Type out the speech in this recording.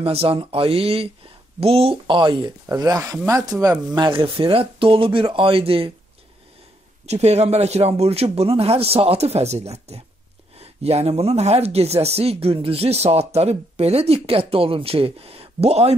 Ramazan ayı, bu ay rəhmət və məğfirət dolu bir aydır. Ki, Peyğəmbər Əkrəm buyurur ki, bunun hər saatı fəzilətdir. Yəni, bunun hər gecəsi, gündüzü, saatları belə diqqətli olun ki, bu ay.